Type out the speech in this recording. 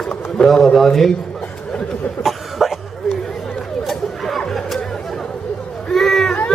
Brawa dla nich.